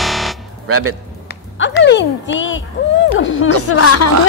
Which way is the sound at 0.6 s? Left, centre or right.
Right.